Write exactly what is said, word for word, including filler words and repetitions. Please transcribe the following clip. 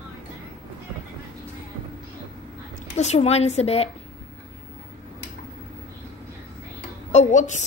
Let's rewind this a bit. Oh, whoops.